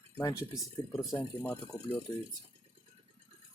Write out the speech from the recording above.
Менше 50% маток обльотується.